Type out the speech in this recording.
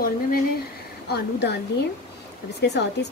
Bowl में मैंने आलू डाल दिए। अब इसके साथ ही।